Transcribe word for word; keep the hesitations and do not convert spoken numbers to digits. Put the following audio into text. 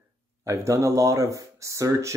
I've done a lot of searching.